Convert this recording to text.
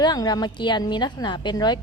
รื่องรามเกียรติ์มีลักษณะเป็นร้อย